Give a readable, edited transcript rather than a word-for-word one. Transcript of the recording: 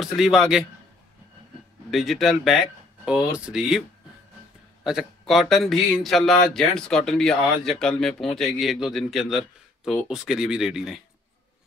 Sleeve आगे, digital back और sleeve. अच्छा, कॉटन भी इंशाल्लाह, जेंट्स कॉटन भी आज या कल में पहुंचेगी 1-2 दिन के अंदर, तो उसके लिए भी रेडी नहीं।